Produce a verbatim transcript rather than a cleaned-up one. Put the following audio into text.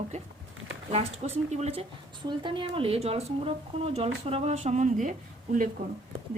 ওকে, last question কি বলেছে? সুলতানি আমলে জল সংরক্ষণ ও জল সরবরাহ সম্বন্ধে উল্লেখ করো।